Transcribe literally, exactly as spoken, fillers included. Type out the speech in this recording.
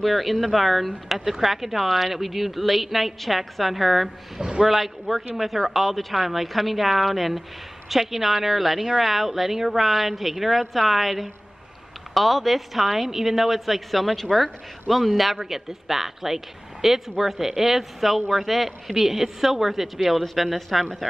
We're in the barn at the crack of dawn. We do late night checks on her. We're like working with her all the time, like coming down and checking on her, letting her out, letting her run, taking her outside. All this time, even though it's like so much work, we'll never get this back. Like, it's worth it. It's so worth it to be, it's so worth it to be able to spend this time with her.